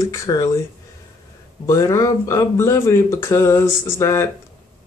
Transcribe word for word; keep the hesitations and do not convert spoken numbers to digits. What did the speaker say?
Curly. But I'm, I'm loving it because it's not.